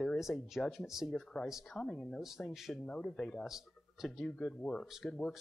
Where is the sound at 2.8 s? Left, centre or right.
Centre.